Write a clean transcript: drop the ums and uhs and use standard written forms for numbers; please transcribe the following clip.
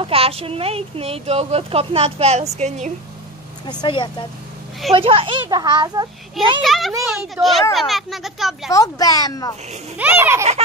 Lakáson, melyik négy dolgot kapnád fel, az könnyű. Ezt hogy érted? Hogyha ég a házad, Én a melyik négy telefont, a dolgot? gépemet, meg a tabletet. Fogd be, Emma! Ne!